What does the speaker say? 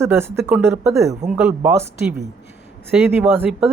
ரசித்துக் கொண்டிருப்பது உங்கள் பாஸ் டிவி. செய்தி வாசிப்பது.